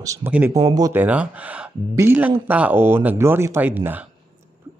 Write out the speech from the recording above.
Makinig po mabuti, no? Bilang tao na glorified na,